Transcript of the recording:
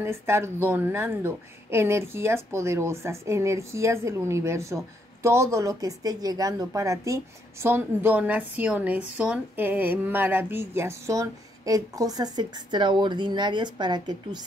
Estar donando energías poderosas, energías del universo. Todo lo que esté llegando para ti son donaciones, son maravillas, son cosas extraordinarias para que tú